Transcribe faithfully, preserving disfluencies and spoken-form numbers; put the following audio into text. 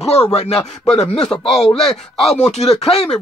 Glory right now. But in the midst of all that, I want you to claim it.